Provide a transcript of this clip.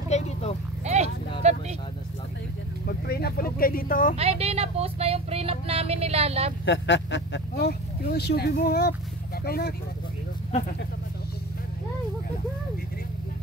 Kayo dito. Eh, dati. Mag-prenup ulit kayo dito. Oh. Ay, di na post na yung prenup namin ni Lalab. Oh, yung SUV mo, hap. Ikaw na. Ay, wag ka dyan.